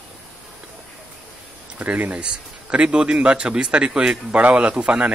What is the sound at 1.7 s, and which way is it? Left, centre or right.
Speech, right.